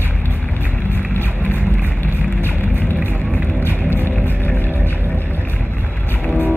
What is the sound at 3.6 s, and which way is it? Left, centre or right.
Music, left.